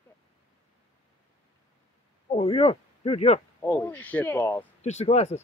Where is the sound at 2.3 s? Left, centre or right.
Centre.